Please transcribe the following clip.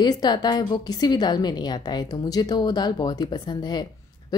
Test आता है वो किसी भी दाल में नहीं आता है। तो मुझे तो वो दाल बहुत ही पसंद है। तो।